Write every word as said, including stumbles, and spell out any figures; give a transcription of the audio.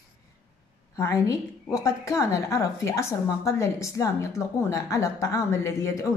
عيني، وقد كان العرب في عصر ما قبل الإسلام يطلقون على الطعام الذي يدعون.